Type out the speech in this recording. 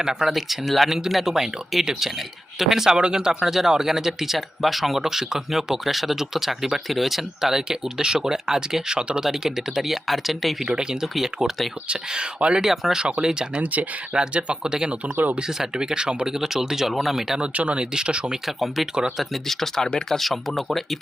আপনারা দেখছেন learning Duniya 2.0 YouTube channel. তো ফ্রেন্ডস, আবারও কিন্তু আপনারা যারা অর্গানাইজার টিচার বা সংগঠক শিক্ষক নিয়োগ প্রক্রিয়ার সাথে যুক্ত চাকরি প্রার্থী রয়েছেন, তাদেরকে উদ্দেশ্য করে আজকে 17 তারিখের ডেটে দাঁড়িয়ে আর্জেন্ট এই ভিডিওটা কিন্তু ক্রিয়েট করতেই হচ্ছে। অলরেডি আপনারা সকলেই জানেন যে রাজ্যের পক্ষ থেকে নতুন করে ওবিসি সার্টিফিকেট সম্পর্কিত চলতি জল্পনা মেটানোর জন্য নির্দিষ্ট সমীক্ষা কমপ্লিট করে, অর্থাৎ নির্দিষ্ট সার্ভের কাজ সম্পূর্ণ করে।